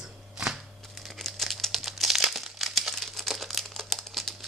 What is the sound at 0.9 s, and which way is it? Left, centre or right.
Crumpling, centre.